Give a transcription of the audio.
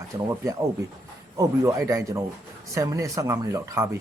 ကျွန်တော်ကပြန်အုပ်ပြီးတော့အဲ့တိုင်းကျွန်တော်10မိနစ်15မိနစ်လောက်ထားပြီး။